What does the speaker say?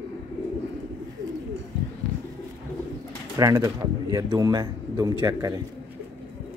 Front दिखा दो, ये दुम है, दुम चेक करें।